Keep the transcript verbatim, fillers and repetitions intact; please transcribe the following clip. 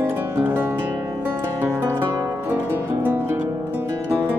(no speech)